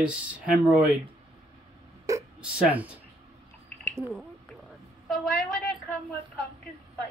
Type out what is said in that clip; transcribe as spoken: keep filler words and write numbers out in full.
Hemorrhoid scent. Oh, God. But why would it come with pumpkin spice?